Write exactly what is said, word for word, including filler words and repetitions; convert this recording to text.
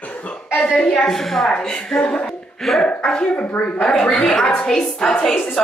And then he acts surprised. What? I can't even breathe. When I'm breathing, I taste it. I taste it. So.